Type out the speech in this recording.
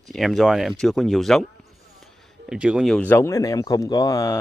Em do em chưa có nhiều giống. Em chưa có nhiều giống nên em không có.